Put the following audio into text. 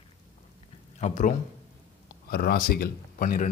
அப்புறம் ராசிகள் 12.